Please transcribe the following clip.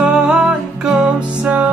Ikaw sa.